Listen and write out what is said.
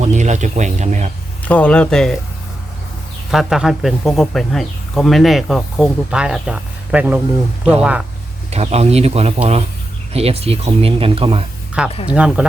วันนี้เราจะแกว่งกันไหมครับ ก็แล้วแต่ ถ้าจะให้เป็นผมก็เป็นให้ ก็ไม่แน่ก็โค้งสุดท้ายอาจจะแปลงลงดูเพื่อว่า ครับเอางี้ดีกว่านะพอเนาะให้ FC คอมเมนต์กันเข้ามา ครับงั้นก็